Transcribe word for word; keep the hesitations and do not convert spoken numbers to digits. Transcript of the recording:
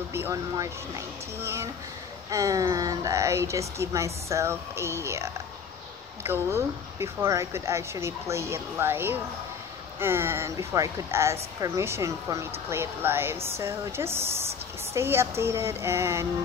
Be on March nineteenth, and I just give myself a goal before I could actually play it live and before I could ask permission for me to play it live. So just stay updated and.